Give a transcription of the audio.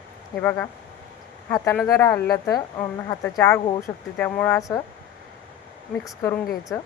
हे बघा, हातानं जर हललं तर हाताची आग होऊ शकते, त्यामुळं असं मिक्स करून घ्यायचं.